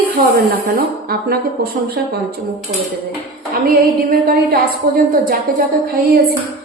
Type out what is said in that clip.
খাওয়াবেন না কেন, আপনাকে প্রশংসায় পঞ্চমুখ করে দেবে। আমি এই ডিমের কারিটা আজ পর্যন্ত যাকে যাকে খাইয়েছি,